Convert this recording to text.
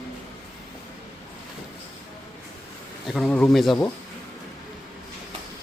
এখন আমরা রুমে যাব।